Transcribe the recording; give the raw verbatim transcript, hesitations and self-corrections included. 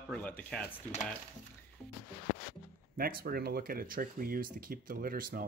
Or let the cats do that. Next, we're gonna look at a trick we use to keep the litter smell.